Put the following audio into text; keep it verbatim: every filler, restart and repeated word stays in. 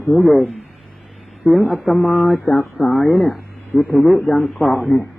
หูโยม เสียงอาตมาจากสายเนี่ยวิทยุยานเกราะเนี่ย